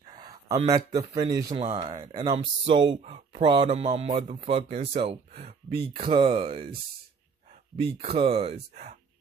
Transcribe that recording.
I'm at the finish line, and I'm so proud of my motherfucking self because.